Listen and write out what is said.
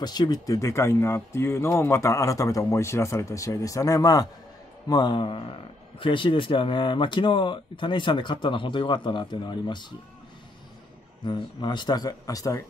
ぱ守備ってでかいなっていうのをまた改めて思い知らされた試合でしたね。まあ、悔しいですけどね。まあ、昨日、種市さんで勝ったのは本当に良かったなっていうのはありますし。うん、まあ、明日、